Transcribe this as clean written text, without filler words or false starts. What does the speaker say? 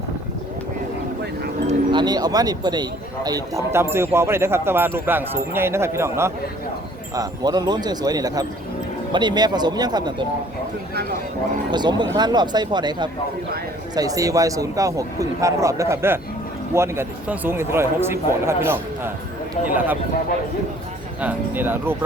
อันนี้เอามานี่เปิดไอ้จำซื้อพอไม่ได้นะครับแต่ว่ารูปร่างสูงใหญ่นะครับพี่น้องเนาะ หัวโล้นๆสวยๆนี่แหละครับ วันนี้แม่ผสมยังครับนั่นตัว ผสมพึ่งพันรอบใส่พอไหนครับ ใส่ CY 096พึ่งพันรอบนะครับเด้อวัวนี่ก็ส้นสูง160บวกแล้วครับพี่น้อง นี่แหละครับ นี่แหละรูป